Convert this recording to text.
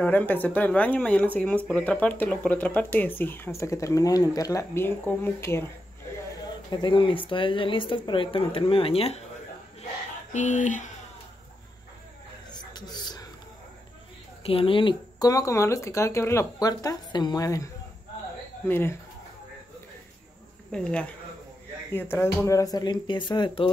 Ahora empecé por el baño, mañana seguimos por otra parte, luego por otra parte y así, hasta que termine de limpiarla bien como quiero. Ya tengo mis toallas ya listas para ahorita meterme a bañar. Y estos, que ya no hay ni cómo acomodarlos, que cada que abro la puerta se mueven. Miren. Pues ya. Y otra vez volver a hacer limpieza de todo.